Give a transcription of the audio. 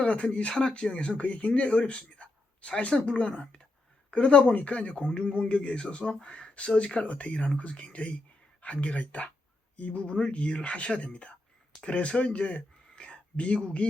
같은 이 산악 지형에서는 그게 굉장히 어렵습니다. 사실상 불가능합니다. 그러다 보니까 이제 공중 공격에 있어서 surgical attack이라는 것은 굉장히 한계가 있다. 이 부분을 이해를 하셔야 됩니다. 그래서 이제 미국이